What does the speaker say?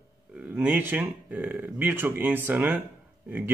Ne için? Birçok insanı.